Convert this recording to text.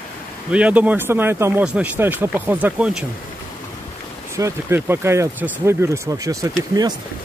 Ну, я думаю, что на этом можно считать, что поход закончен. Все, теперь пока я сейчас выберусь вообще с этих мест.